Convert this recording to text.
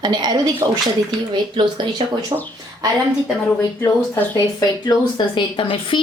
અને આયુર્વેદિક ઔષધિથી weight loss કરી શકો છો. આરામથી તમારું વેટ લોસ થશે, ફેટ લોસ થશે, તમે ફિટ.